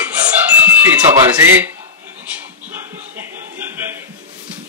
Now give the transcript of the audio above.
What you talking about his head?